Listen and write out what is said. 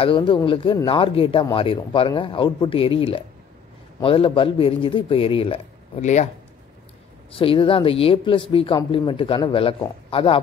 அது வந்து உங்களுக்கு நார் கேட்டாக மாறிடும். பாருங்கள், அவுட்புட் எரியல. முதல்ல பல்ப் எரிஞ்சுது, இப்போ எரியலை இல்லையா? ஸோ இதுதான் அந்த A plus B காம்ப்ளிமெண்ட்டுக்கான விளக்கம். அதை.